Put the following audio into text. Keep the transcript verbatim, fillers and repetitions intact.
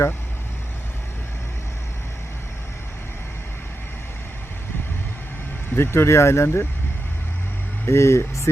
Victoria আইল্যান্ডে এই।